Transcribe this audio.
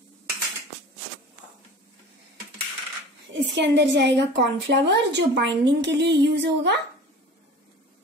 इसके अंदर जाएगा कॉर्नफ्लावर जो बाइंडिंग के लिए यूज होगा।